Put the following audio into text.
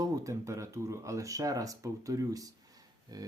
Температуру, але ще раз повторюсь.